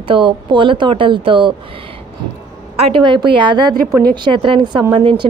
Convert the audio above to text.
పూల తోటలతో, అటువైపు యాదాద్రి పుణ్యక్షేత్రానికి సంబంధించిన.